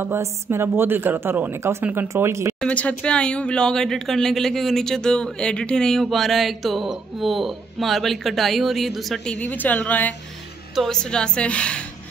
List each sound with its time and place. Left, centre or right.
0.0 s speech: right
2.6 s speech: centre
9.2 s a woman's voice: centre
10.7 s a woman's voice: centre
11.0 s a woman's voice: centre